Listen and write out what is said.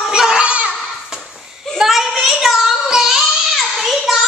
Mày bị đòn nè, bị đòn.